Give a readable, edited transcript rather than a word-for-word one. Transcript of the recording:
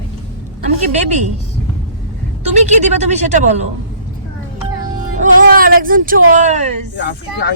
আমি কি বেবি? তুমি কি দিবা তুমি সেটা বলো। ও, আর একজন টয়েস। আজকে।